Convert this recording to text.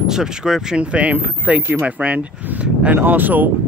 Subscription fame, thank you, my friend. And also,